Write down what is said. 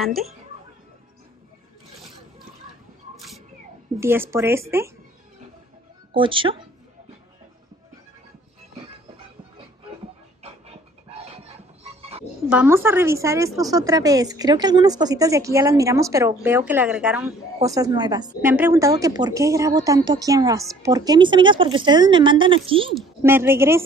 Grande. 10 por este. 8. Vamos a revisar estos otra vez. Creo que algunas cositas de aquí ya las miramos, pero veo que le agregaron cosas nuevas. Me han preguntado que por qué grabo tanto aquí en Ross. ¿Por qué, mis amigas? Porque ustedes me mandan aquí. Me regresan.